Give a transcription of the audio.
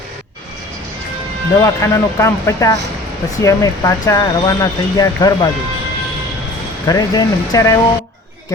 દવાખાનાનું કામ પત્યા પછી અમે પાછા રવાના થઈ ગયા ઘર બાજુ. ઘરે જઈને વિચાર આવ્યો.